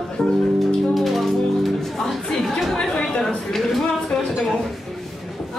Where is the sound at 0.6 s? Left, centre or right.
Centre.